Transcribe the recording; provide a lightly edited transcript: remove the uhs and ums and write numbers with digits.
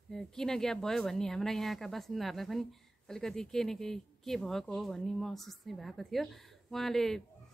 किन ग्याप भयो भन्ने हाम्रा यहाँका बासिन्दाहरूलाई पनि अलिकति केही न केही के भएको हो भन्ने महसुस चाहिँ भएको थियो। उहाँले।